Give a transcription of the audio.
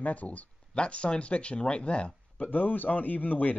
Metals. That's science fiction right there. But those aren't even the weirdest.